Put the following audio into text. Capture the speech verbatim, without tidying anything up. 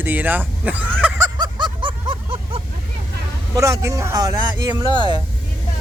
ดีเนาะ บ่ต้องกินข้าวนะอิ่มเลย